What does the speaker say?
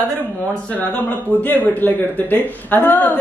അതൊരു മോൺസ്റ്റർ. അത് നമ്മളെ പുതിയ വീട്ടിലേക്ക് എടുത്തിട്ട് അതിന്.